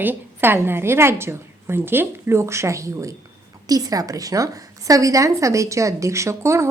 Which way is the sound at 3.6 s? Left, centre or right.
Right.